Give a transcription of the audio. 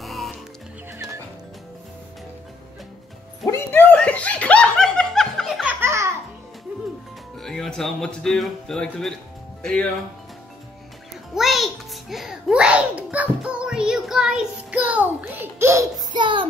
What are you doing? She got it! You want to tell them what to do? If they like the video? Wait! Wait before you guys go! Eat some!